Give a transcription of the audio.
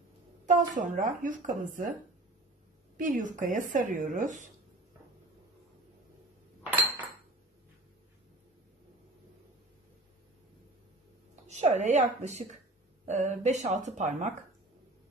Daha sonra yufkamızı bir yufkaya sarıyoruz. Şöyle yaklaşık 5-6 parmak.